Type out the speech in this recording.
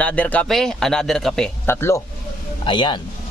Another kape, another kape. Tatlo. Ayan.